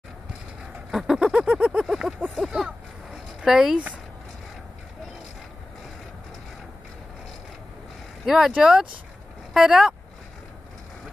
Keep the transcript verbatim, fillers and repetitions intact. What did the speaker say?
Stop. Please. Please. You right, George? Head up.